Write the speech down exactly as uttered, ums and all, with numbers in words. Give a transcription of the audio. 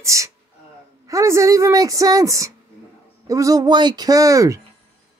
How does that even make sense? It was a white code.